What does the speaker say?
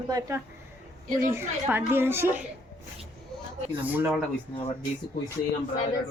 কয়েকটা গুড়ি পাট দিয়ে আসি। না, উল্টা পাল্টা কইস না, আবার দিয়েছে কইস না এই নাম্বার।